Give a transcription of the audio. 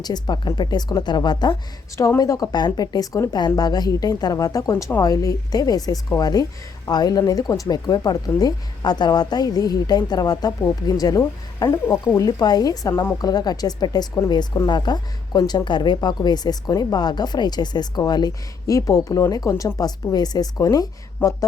చేసి పక్కన పెట్టేసుకున్న తర్వాత స్టవ్ మీద ఒక ప్యాన్ పెట్టేసుకొని ప్యాన్ బాగా హీట్ అయిన తర్వాత కొంచెం ఆయిల్ అయితే వేసేసుకోవాలి. ఆయిల్ అనేది కొంచెం ఎక్కువే పడుతుంది. ఆ తర్వాత ఇది హీట్ అయిన తర్వాత పోపు గింజలు అండ్ ఒక ఉల్లిపాయ సన్న ముక్కలుగా కట్ చేసి పెట్టేసుకొని వేసుకున్నాక కొంచెం కరివేపాకు వేసేసుకొని బాగా ఫ్రై చేసేసుకోవాలి. ఈ పోపులోనే కొంచెం పసుపు వేసేసుకొని మొత్తం.